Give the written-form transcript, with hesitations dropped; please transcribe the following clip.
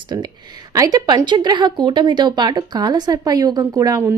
అయితే పంచగ్రహ కూటమితో పాటు కాలసర్ప యోగం కూడా ఉంది.